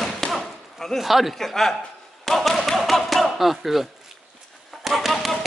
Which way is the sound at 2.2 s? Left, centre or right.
Centre.